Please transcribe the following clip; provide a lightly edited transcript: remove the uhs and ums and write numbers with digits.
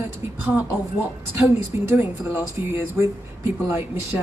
To be part of what Tony's been doing for the last few years with people like Michelle.